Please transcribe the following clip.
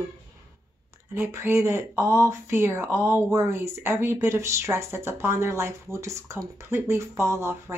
And I pray that all fear, all worries, every bit of stress that's upon their life will just completely fall off right.